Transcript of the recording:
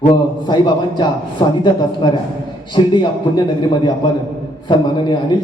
व साईबाबांच्या सानिध्यात असणाऱ्या शिर्डी या पुण्यनगरीमध्ये आपण सन्माननीय अनिल.